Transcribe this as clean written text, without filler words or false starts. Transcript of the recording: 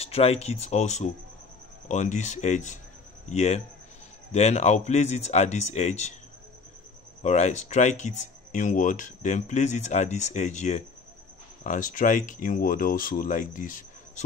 Strike it also on this edge here. Then I'll place it at this edge. All right, strike it inward, then place it at this edge here and strike inward also like this.